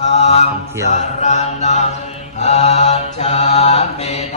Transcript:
นักท่องเที่ยว Saraṇaṃ gacchāmi.